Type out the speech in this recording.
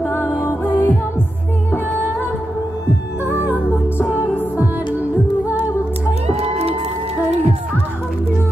By the way I'm feeling, but I'm more terrified and knew I will take its place. I hope you.